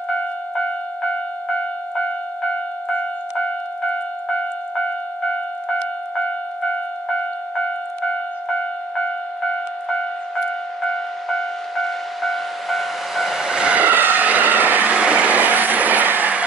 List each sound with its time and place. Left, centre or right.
8.1 s music: left
9.8 s music: left
10.8 s train: centre
13.4 s vehicle: centre
13.8 s vehicle: right
15.0 s vehicle: right